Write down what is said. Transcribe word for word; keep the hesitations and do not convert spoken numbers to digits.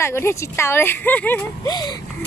Là có thể chỉ tao đấy.